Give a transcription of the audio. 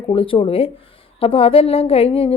കുളിച്ചോളുവേ. അപ്പോൾ അതെല്ലാം കഴിഞ്ഞ്.